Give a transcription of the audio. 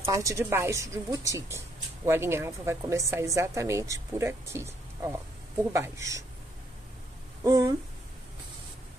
Parte de baixo de um boutique. O alinhavo vai começar exatamente por aqui, ó, por baixo. 1.